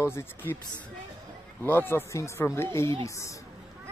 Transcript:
It keeps lots of things from the 80s.